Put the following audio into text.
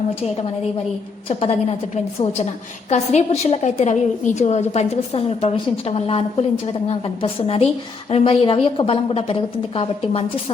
చేయటం అనేది మరి చెప్పదగినటువంటి సూచన. ఇక స్త్రీ పురుషులకైతే రవి ఈ రోజు పంచమ స్థానంలో ప్రవేశించడం వల్ల అనుకూలించే విధంగా కనిపిస్తున్నది. మరి రవి యొక్క బలం కూడా పెరుగుతుంది కాబట్టి మంచి.